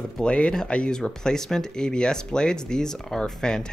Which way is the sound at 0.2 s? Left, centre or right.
Left.